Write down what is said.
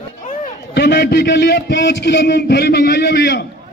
Committee के लिए 5 kilo मूंगफली मंगाइए भैया।